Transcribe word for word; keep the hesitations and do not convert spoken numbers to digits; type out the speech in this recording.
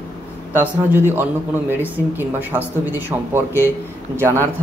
তাছাড়া যদি অন্য কোনো মেডিসিন কিংবা স্বাস্থ্যবিধি সম্পর্কে জানার থাকে।